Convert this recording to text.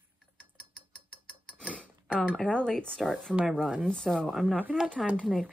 I got a late start for my run, so I'm not gonna have time to make